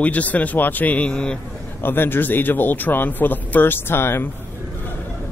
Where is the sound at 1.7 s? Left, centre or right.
Left.